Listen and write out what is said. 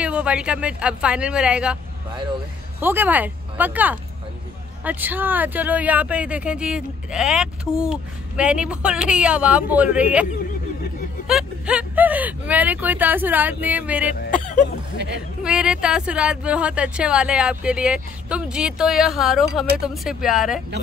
वो world cup में अब फाइनल में रहेगा। बाहर हो गए। हो गए बाहर पक्का? हाँ जी। अच्छा चलो यहाँ पे देखें जी, एक थू मैं नहीं बोल रही, आवाम बोल रही है। मेरे कोई तासुरात नहीं है, मेरे तासुरात बहुत अच्छे वाले हैं आपके लिए। तुम जीतो या हारो, हमें तुमसे प्यार है।